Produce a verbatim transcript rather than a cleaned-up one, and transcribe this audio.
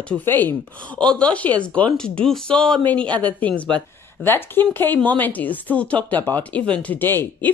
To fame. Although she has gone to do so many other things, but that Kim K moment is still talked about even today. If